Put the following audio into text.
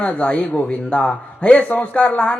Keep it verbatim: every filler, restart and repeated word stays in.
जाई गोविंदा. हे संस्कार लहान.